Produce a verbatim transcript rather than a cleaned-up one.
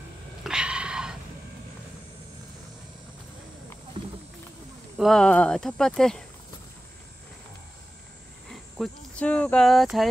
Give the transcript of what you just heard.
와, 텃밭에 고추가 잘.